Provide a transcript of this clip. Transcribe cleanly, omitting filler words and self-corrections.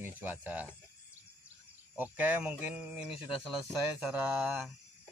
Ini cuaca. Oke, mungkin ini sudah selesai cara.